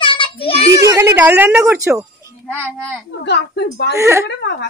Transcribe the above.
দিদি এখানে ডাল রান্না করছো? হ্যাঁ হ্যাঁ।